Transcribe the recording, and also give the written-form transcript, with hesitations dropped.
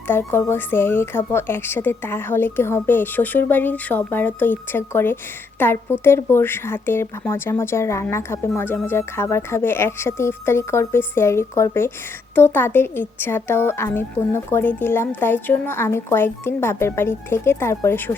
ইফতার করবো, সেহরি খাবো একসাথে, তাহলে কি হবে? শ্বশুরবাড়ির সবারও তো ইচ্ছা করে তার পুতের বোর হাতের মজা মজার রান্না খাবে, মজা মজার খাবার খাবে, একসাথে ইফতারি করবে, সেহরি করবে। তো তাদের ইচ্ছাটাও আমি পূর্ণ করে দিলাম। তাই জন্য আমি কয়েকদিন বাপের বাড়ি থেকে তারপরে।